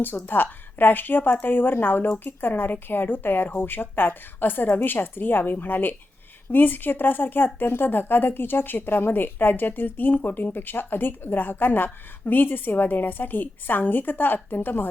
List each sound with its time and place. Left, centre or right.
0.3 s speech: left